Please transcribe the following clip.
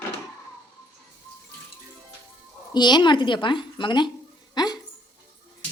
ಏನು ಮಾಡ್ತಿದ್ಯಪ್ಪ ಮಗನೇ? ಹಾಂ.